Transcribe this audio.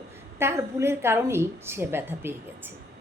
তার ভুলের কারণেই সে ব্যথা পেয়ে গেছে।